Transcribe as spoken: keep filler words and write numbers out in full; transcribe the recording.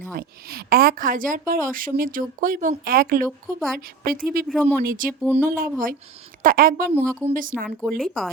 হয়। এক হাজার বার অশ্বমেধ যজ্ঞ এবং এক লক্ষ বার পৃথিবী ভ্রমণে যে পুণ্য লাভ হয়, তা একবার মহাকুম্ভে স্নান করলেই পাওয়া।